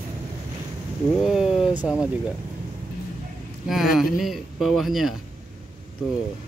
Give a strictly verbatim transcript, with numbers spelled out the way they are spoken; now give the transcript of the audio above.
Wow, sama juga. Nah, ini bawahnya. Tuh.